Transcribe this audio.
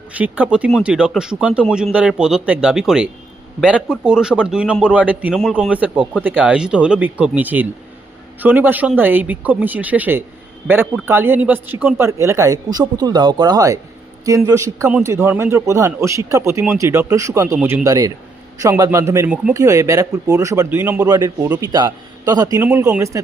শিক্ষা প্রতিমন্ত্রী ডক্টর সুকান্ত মজুমদারের পদত্যাগ দাবি করে ব্যারাকপুর পৌরসভার 2 নম্বর ওয়ার্ডের তৃণমূল কংগ্রেসের পক্ষ থেকে আয়োজিত হল বিক্ষোভ মিছিল। শনিবার সন্ধ্যায় এই বিক্ষোভ মিছিল শেষে ব্যারাকপুর কালিয়ানিবাস ত্রিকোণ পার্ক এলাকায় কুশপুতুল দাহ করা হয় কেন্দ্রীয় শিক্ষামন্ত্রী ধর্মেন্দ্র প্রধান ও শিক্ষা প্রতিমন্ত্রী ডক্টর সুকান্ত মজুমদারের। সংবাদ মাধ্যমের মুখোমুখি হয়ে ব্যারাকপুর পৌরসভার 2 নম্বর ওয়ার্ডের পৌরপিতা তথা তৃণমূল কংগ্রেস নেতা।